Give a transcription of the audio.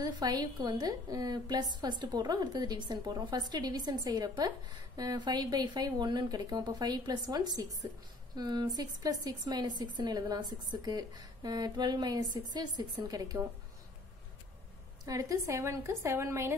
5க்கு வந்து plus first போடுறோம், அடுத்தது டிவிஷன் போடுறோம். ஃபஸ்ட்டு டிவிஷன் செய்கிறப்ப 5 பை 5 1ன்னு கிடைக்கும். அப்போ 5 + 1 6, 6 + 6 - 6ன்னு எழுதலாம். 6க்கு 12 - 6 6ன்னு கிடைக்கும். அடுத்து 7க்கு 7 மைனஸ்.